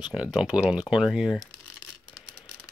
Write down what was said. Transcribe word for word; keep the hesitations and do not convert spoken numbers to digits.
Just gonna dump a little in the corner here.